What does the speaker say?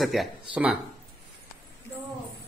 Satya Suma.